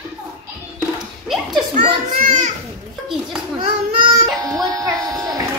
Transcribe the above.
Maybe just once weekly. Cookies just once. Mama. What present should I get?